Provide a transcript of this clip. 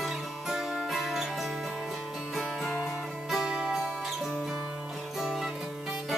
(no speech)